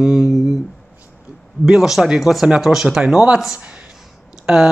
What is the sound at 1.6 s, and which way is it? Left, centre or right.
Speech, centre.